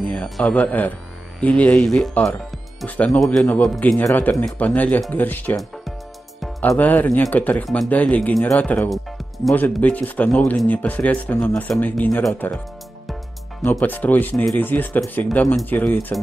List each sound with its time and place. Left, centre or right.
0.1 s a man's voice: centre
13.6 s speech: centre